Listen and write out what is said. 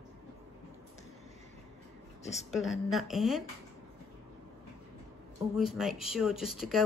Just blend that in. Always make sure just to go